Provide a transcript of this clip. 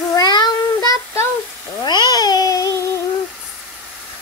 Round up those grains.